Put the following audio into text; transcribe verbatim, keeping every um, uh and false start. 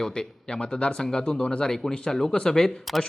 होते. या मतदारसंघातून दोन हजार एकोणीसच्या लोकसभेत.